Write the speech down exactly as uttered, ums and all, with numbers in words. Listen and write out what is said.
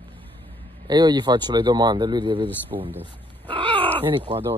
E io gli faccio le domande e lui deve rispondere. Vieni qua, Dory.